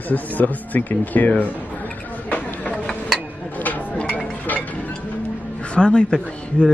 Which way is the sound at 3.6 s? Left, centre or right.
Left.